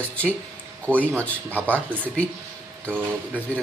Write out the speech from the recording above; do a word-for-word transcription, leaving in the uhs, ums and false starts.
এসেছি কই মাছ ভাপা রেসিপি। তো রেসিপিটা।